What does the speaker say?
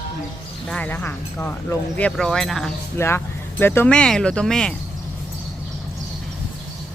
ได้แล้วค่ะ ก็ลงเรียบร้อยนะคะเหลือตัวแม่เหลือตัวแม่